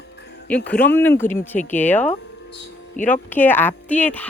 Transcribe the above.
이건 글 없는 그림책이에요. 이렇게 앞뒤에 다.